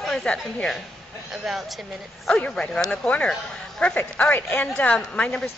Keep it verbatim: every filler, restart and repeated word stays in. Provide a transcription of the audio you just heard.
Far is that from here? About ten minutes. Oh, you're right around the corner. Perfect. All right, and um, my number's